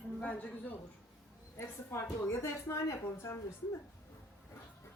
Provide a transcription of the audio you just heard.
Bence güzel olur. Hepsi farklı olur. Ya da hepsini aynı yapalım, sen bilirsin de.